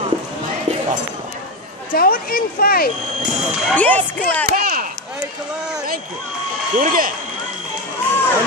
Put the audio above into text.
Don't infight. Yes, Colette. Hey, Colette. Thank you. Do it again.